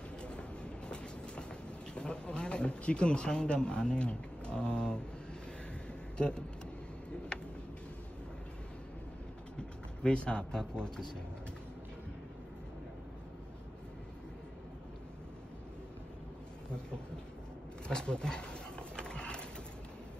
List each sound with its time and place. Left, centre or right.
0.2 s train: left
2.0 s speech: left
6.1 s speech: left
7.3 s a sound: left
9.6 s a sound: left
17.8 s wild animals: left